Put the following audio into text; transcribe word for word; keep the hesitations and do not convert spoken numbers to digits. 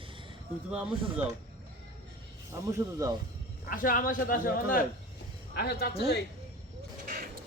তুমি তোমার আম্মুর সাথে যাও, আম্মুর সাথে যাও। আসো আমার সাথে আসো, আসো চাচু যাই।